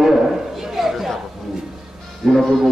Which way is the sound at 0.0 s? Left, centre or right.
Centre.